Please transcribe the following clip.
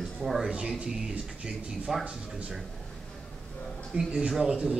As far as JT Foxx is concerned, he is relatively.